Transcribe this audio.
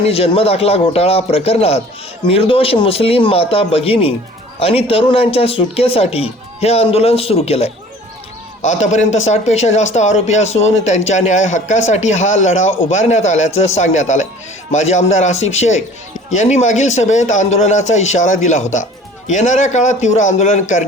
आणि जन्मदाखला घोटाळा प्रकरणात निर्दोष मुस्लिम माता भगिनी आणि तरुणांच्या सुटकेसाठी हे आंदोलन सुरू केलंय. आतापर्यंत 60पेक्षा जास्त आरोपी असून त्यांच्या न्याय हक्कासाठी हा लढा उभारण्यात आल्याचं सांगण्यात आलंय. माजी आमदार आसिफ शेख यांनी मागील सभेत आंदोलनाचा इशारा दिला होता. येणाऱ्या काळात तीव्र आंदोलन.